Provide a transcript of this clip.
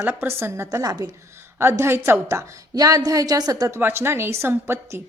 प्रसन्नता लाभेल. अध्याय चौथा. या अध्यायाच्या सतत वाचनाने संपत्ती.